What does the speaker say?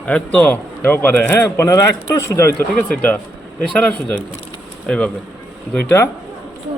এই তো এও পারে। হ্যাঁ, 15 একটু সোজা হইতো, ঠিক আছে, এটা এছাড়া সোজা হইতো। এইভাবে দুইটা।